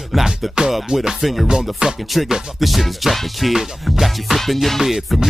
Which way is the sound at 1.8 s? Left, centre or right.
Right.